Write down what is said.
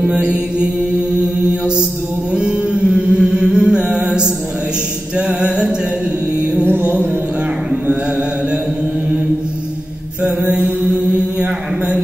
يومئذ يصدر الناس أشتاتا ليروا أعمالهم، فمن يعمل.